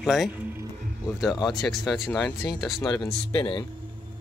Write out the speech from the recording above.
Play with the RTX 3090 that's not even spinning.